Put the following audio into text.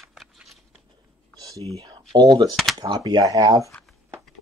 It's the oldest copy I have.